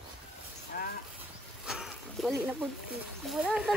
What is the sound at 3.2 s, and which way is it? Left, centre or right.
Speech, centre.